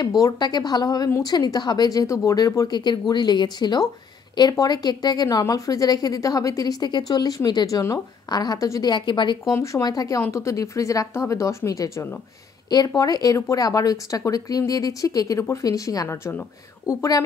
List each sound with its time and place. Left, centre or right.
0.4 s speech: left
2.0 s a woman's voice: left
2.7 s speech: left
4.6 s speech: left
5.4 s a woman's voice: left
8.8 s speech: left
9.4 s speech: left
9.8 s a woman's voice: left
10.3 s speech: left
12.6 s a woman's voice: left
16.1 s speech: left